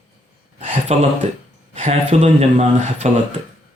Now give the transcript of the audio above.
ഹഫലത്ത്, ഹാഫിദുൻ ജമ്മാണ് ഹഫലത്ത്.